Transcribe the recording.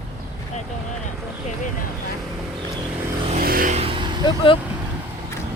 ไปตรงนั้นน่ะตรงเซเว่นน่ะไป อึบอึบ